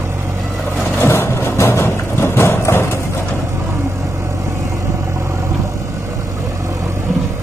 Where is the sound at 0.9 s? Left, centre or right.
Left.